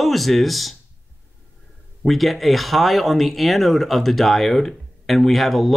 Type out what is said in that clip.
Closes, we get a high on the anode of the diode, and we have a low.